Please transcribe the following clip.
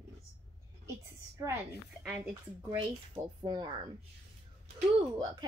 Its strength and its graceful form. Who can